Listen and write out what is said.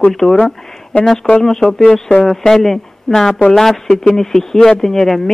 Κουλτούρα, ένας κόσμος ο οποίος θέλει να απολαύσει την ησυχία, την ηρεμία.